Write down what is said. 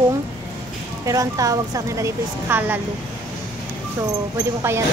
Pero ang tawag sa kanila dito is callaloo. So, pwede ko kaya.